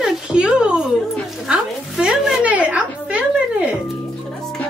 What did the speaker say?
Cute. I'm feeling it. I'm feeling it.